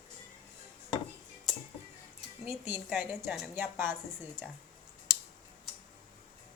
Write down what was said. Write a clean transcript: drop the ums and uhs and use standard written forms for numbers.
มีตีนไก่ด้วยจ้ะน้ำยาปลาซื่อๆจ้ะ